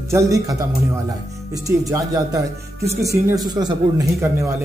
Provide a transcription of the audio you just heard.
जल्द ही खत्म होने वाला है। स्टीव जान जाता है कि उसके सीनियर्स उसका सपोर्ट नहीं करने वाले।